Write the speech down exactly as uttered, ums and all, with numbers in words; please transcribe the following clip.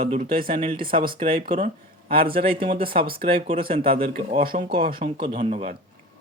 দ্রুতই চ্যানেলটি সাবস্ক্রাইব করুন। আর যারা ইতিমধ্যে সাবস্ক্রাইব করেছেন, তাদেরকে অসংখ্য অসংখ্য ধন্যবাদ।